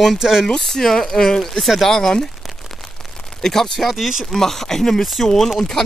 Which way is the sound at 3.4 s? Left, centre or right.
Centre.